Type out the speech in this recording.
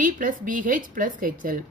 Plus BH plus HL.